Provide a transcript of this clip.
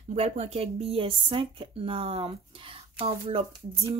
M pral pran kèk biyè 5 nan anvlòp 10.